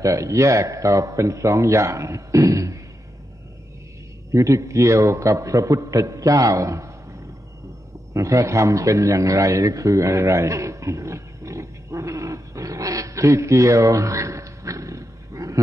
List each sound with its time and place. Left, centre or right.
0.0 s a man's voice: right
4.3 s a man's voice: right
8.1 s a sound: right